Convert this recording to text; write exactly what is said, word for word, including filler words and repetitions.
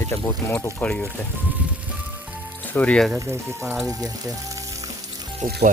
રીતે બહુ મોટું ફળિયું છે. સૂર્ય દાદાજી પણ આવી ગયા છે ઉપર.